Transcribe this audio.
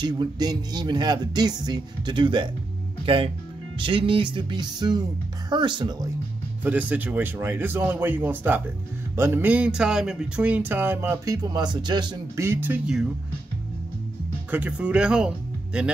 She didn't even have the decency to do that. Okay? She needs to be sued personally for this situation, right? This is the only way you're going to stop it. But in the meantime, in between time, my people, my suggestion be to you, cook your food at home. Then